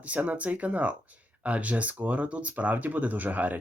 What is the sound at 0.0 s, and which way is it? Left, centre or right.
Speech, right.